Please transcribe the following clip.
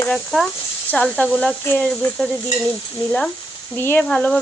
রাখা চালতাগুলোকে এর ভেতরে দিয়ে নিলাম। দিয়ে ভালোভাবে।